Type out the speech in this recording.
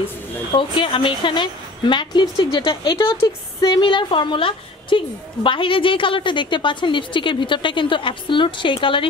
ওকে, আমি এখানে mat lipstick যেটা, এটাও ঠিক সিমিলার ফর্মুলা, ঠিক বাইরে যেই কালারটা দেখতে পাচ্ছেন লিপস্টিকের ভিতরটা কিন্তু অ্যাবসলিউট সেই কালারই।